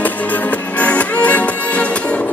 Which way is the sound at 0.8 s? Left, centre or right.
Left.